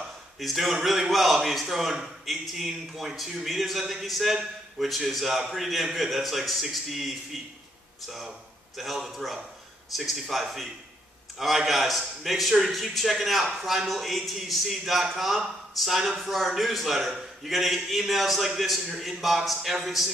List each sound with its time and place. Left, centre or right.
0.4 s a man's voice: centre
8.7 s a man's voice: centre